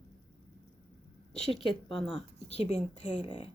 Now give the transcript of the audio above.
Şirket bana 2000 TL.